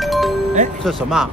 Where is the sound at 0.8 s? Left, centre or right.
Centre.